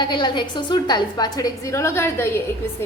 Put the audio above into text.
કેટલા થાય? 147. પાછળ એક ઝીરો લગાડી દઈએ. 21ની.